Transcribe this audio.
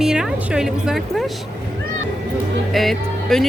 Miraç, şöyle uzaklaş. Evet. Önü.